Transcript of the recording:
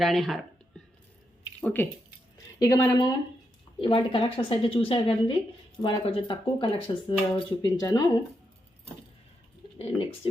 రాణిహారం. Okay, ఇక మనము ఇవాటి కలెక్షన్స్ అయితే చూసారు కదండి. ఇవాళ కొంచెం తక్కువ కలెక్షన్స్ చూపించాను. నెక్స్ట్.